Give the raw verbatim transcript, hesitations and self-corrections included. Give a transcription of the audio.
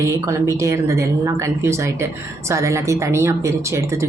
குழம்பிட்டே இருந்தது, எல்லாம் கன்ஃபியூஸ் ஆகிட்டு. ஸோ அதை எல்லாத்தையும் தனியாக பிரித்து எடுத்து.